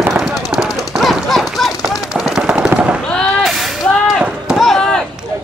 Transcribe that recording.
Black! Black! Black!